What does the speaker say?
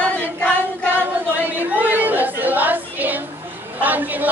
Kankan loimi muille se laskin. Pankin.